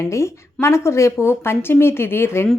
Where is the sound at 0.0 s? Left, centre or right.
Left.